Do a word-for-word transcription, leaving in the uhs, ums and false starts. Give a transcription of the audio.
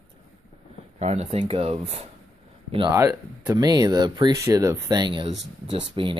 Trying to think of, you know, I to me, the appreciative thing is just being